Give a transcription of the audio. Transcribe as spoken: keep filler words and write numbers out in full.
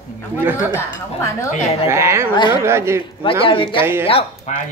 Không có nước à, không có pha nước à. À, mà nước đó gì? Nấu gì kỳ vậy? Pha.